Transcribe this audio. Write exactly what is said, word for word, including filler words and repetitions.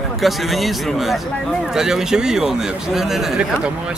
Kas ir viņa instruments? Tad jau viņš ir vijolnieks. Nē, nē, nē.